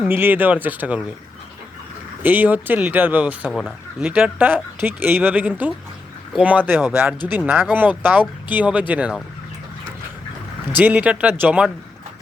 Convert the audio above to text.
মিলিয়ে দেওয়ার চেষ্টা করবে। এই হচ্ছে লিটার ব্যবস্থাপনা। লিটারটা ঠিক এইভাবে কিন্তু কমাতে হবে, আর যদি না কমাও তাও কী হবে জেনে নাও। যে লিটারটা জমাট।